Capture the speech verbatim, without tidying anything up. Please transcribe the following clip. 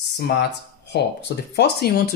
Smart Hub. So the first thing you want to